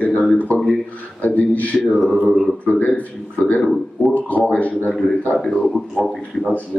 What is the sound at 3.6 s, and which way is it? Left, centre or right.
Speech, centre.